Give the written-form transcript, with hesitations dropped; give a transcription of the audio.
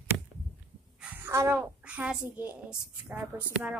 I don't have to get any subscribers if I don't.